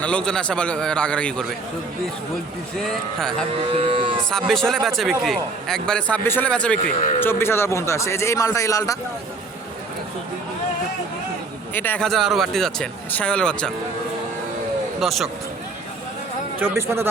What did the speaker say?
না, লোকজন আসে আবার রাগারাগি করবে। 24 বলতেছে। হ্যাঁ। 26 হলে বেচা বিক্রি, একবারে 26 হলে বেচা বিক্রি, 24,000 পর্যন্ত আসে। এই যে এই মালটা, এই লালটা, এটা 1000 আরও বাড়তে যাচ্ছেন, সাইওয়ালের বাচ্চা। দর্শক, 24 পর্যন্ত।